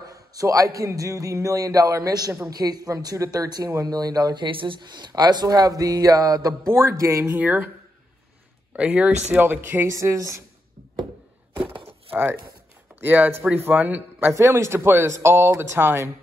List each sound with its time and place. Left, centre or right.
0.0 s speech: right
7.3 s speech: right
8.7 s speech: centre
9.9 s speech: right
12.1 s speech: right
14.3 s speech: right